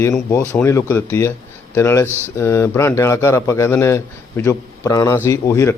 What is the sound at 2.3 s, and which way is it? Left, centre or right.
A man's voice, centre.